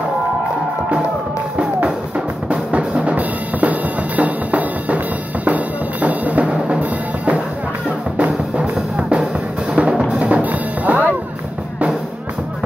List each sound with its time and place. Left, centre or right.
2.7 s drum: right
4.2 s music: right
8.9 s drum kit: right
10.1 s music: right